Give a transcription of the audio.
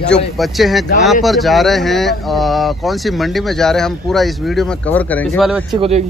जो बच्चे हैं कहाँ पर जा रहे हैं, कौन सी मंडी में जा रहे हैं, हम पूरा इस वीडियो में कवर करेंगे। इस वाले बच्चे को देखिए।